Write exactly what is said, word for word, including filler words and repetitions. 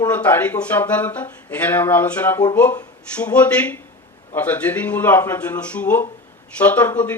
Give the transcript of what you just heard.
তারিখ ও সাবধানতা এখানে আমরা আলোচনা করব। শুভ দিন, অর্থাৎ যে দিনগুলো আপনার জন্য শুভ, সতর্ক দিন।